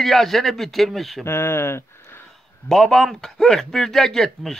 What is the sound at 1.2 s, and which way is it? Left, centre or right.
Speech, left.